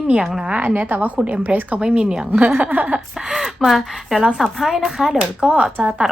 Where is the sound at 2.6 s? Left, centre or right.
Right.